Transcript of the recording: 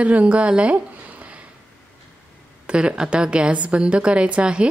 रंग आलाय. तर आता गॅस बंद करायचा आहे.